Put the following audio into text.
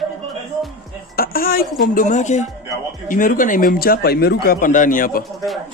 Ah, iko kwa mdomo yake. Imeruka na imemchapa, imeruka hapa ndani hapa.